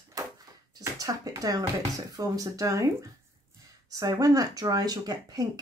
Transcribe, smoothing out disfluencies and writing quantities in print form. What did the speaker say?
Just tap it down a bit so it forms a dome. So when that dries, you'll get pink